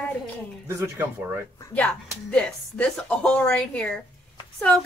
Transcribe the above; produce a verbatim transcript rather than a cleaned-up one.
This is what you come for, right? Yeah, this. This all right here. So.